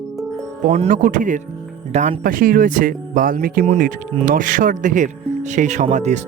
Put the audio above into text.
পর্ণকুটিরের ডান পাশেই রয়েছে বাল্মীকি মুনির নশ্বর দেহের সেই সমাধি।